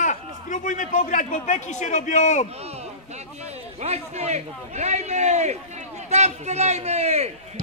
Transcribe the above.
Spróbujmy pograć, bo beki się robią! Właśnie! Grajmy! I tam strzelajmy!